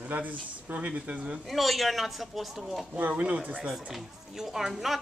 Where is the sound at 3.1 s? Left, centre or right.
Right.